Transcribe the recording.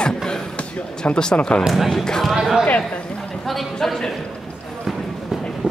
ちゃんとしたの買うのね、実家。やったね。